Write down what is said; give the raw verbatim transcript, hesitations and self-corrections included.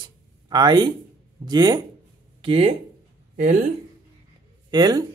I J K L L.